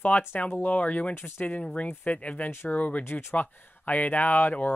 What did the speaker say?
Thoughts down below. Are you interested in Ring Fit Adventure? Would you try it out, or